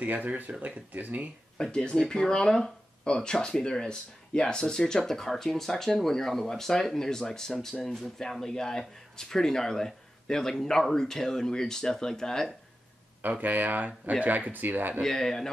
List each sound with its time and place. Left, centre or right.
0.0 s speech: right
1.6 s speech: centre
7.8 s speech: centre
13.2 s speech: right
15.0 s speech: centre